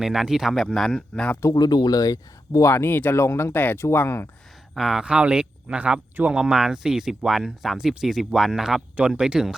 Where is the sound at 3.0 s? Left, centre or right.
Left.